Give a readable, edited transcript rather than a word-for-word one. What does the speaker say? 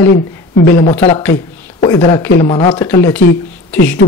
بالمتلقي وإدراك المناطق التي تجذب.